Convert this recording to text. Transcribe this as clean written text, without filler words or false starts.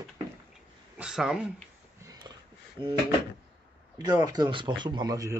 Sam. Działa w ten sposób, mam nadzieję,